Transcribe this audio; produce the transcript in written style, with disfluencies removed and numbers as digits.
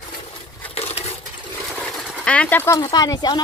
อามจับกล้องให้ป้าเนี่ยสิเอา